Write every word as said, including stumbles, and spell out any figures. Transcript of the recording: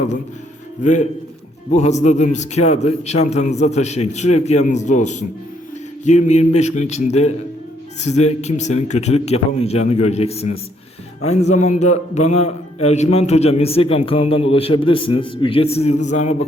Alın ve bu hazırladığımız kağıdı çantanızda taşıyın. Sürekli yanınızda olsun. yirmi yirmi beş gün içinde size kimsenin kötülük yapamayacağını göreceksiniz. Aynı zamanda bana Ercüment Hocam Instagram kanalından ulaşabilirsiniz. Ücretsiz yıldızname